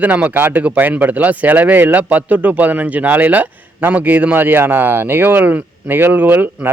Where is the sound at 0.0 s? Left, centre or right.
Right.